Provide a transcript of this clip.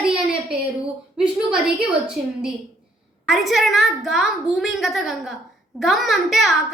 అనే పేరు విష్ణుపదికి వచ్చింది. హరిచరణ గాం భూమింగత గంగ. గమ్ అంటే ఆకాశం.